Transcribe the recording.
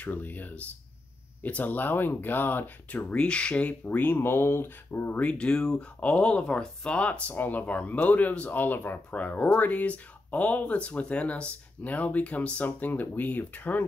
Truly is. It's allowing God to reshape, remold, redo all of our thoughts, all of our motives, all of our priorities, all that's within us now becomes something that we have turned